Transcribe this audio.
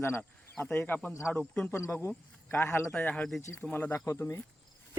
जाणार. आता एक आपण झाड उपटून पण बघू काय हालत आहे या हळदीची, तुम्हाला दाखवतो मी.